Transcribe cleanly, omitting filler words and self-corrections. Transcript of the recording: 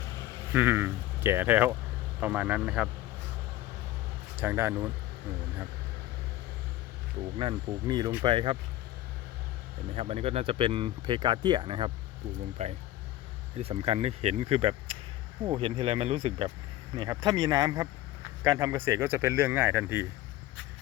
แก่แล้วประมาณนั้นนะครับ ทางด้านนู้นโอ้นะครับ ปลูกนั่นปลูกนี่ลงไปครับ เห็นไหมครับ อันนี้ก็น่าจะเป็นเพกาเตียนะครับ ปลูกลงไป ที่สำคัญที่เห็นคือแบบ โอ้เห็นทีไรมันรู้สึกแบบนี่ครับ ถ้ามีน้ำครับ การทำเกษตรก็จะเป็นเรื่องง่ายทันที